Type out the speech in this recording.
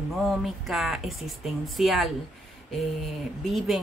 Económica, existencial, viven.